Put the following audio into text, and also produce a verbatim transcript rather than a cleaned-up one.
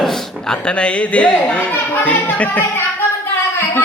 आता नाही ते ते-